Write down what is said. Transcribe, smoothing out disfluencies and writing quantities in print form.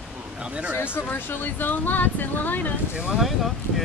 I'm interested. Two commercially zoned lots in Lahaina. In Lahaina.